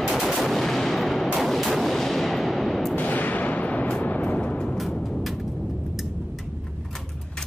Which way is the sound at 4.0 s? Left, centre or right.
Left.